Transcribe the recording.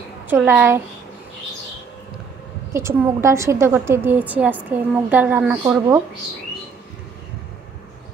চুলায় কিছু মুগ ডাল সিদ্ধ করতে দিয়েছি, আজকে মুগ ডাল রান্না করব।